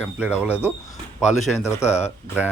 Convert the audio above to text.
Complete అవ్వలేదు. Polish అయిన తర్వాత.